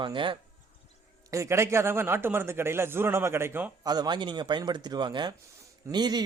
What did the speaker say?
வாங்க. இது கிடைக்காதவங்க நாட்டு மருந்து கடையில் ஜூரணமாக கிடைக்கும், அதை வாங்கி நீங்கள் பயன்படுத்திடுவாங்க. நீரி.